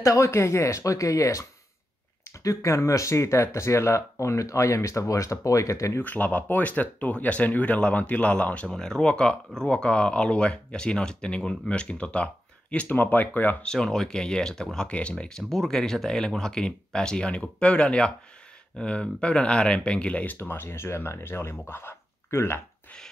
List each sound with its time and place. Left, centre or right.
0.0 s speech: left
6.0 s speech: left
8.6 s speech: centre; by 13.0 s left
13.0 s speech: left
13.6 s speech: centre
14.9 s speech: left
20.3 s speech: left